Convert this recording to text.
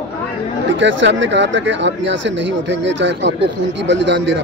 टिकैत साहब ने कहा था कि आप यहाँ से नहीं उठेंगे, चाहे आपको खून की बलिदान देना।